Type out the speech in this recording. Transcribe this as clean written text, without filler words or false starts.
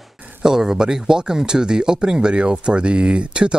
Hello everybody, welcome to the opening video for the